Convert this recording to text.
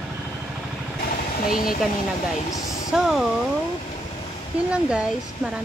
Maingay kanina, guys. So, yun lang, guys. Maraming